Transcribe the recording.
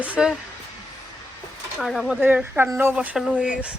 আর আমাদের রান্নাও বসানো হয়ে গেছে।